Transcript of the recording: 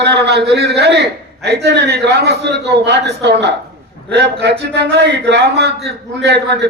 నాకు తెలియదు కానీ అయితే నేను ఈ గ్రామస్తులకు మాటిస్తా ఉన్నా, రేపు ఖచ్చితంగా ఈ గ్రామానికి ఉండేటువంటి